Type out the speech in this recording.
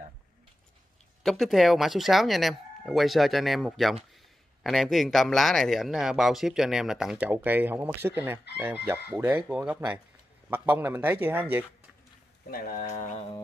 Gốc tiếp theo mã số 6 nha anh em. Quay sơ cho anh em một vòng. Anh em cứ yên tâm, lá này thì ảnh bao ship cho anh em là tặng chậu cây không có mất sức anh em. Đây một dọc bộ đế của gốc này. Mặt bông này mình thấy chưa hả anh Việt? Cái này là.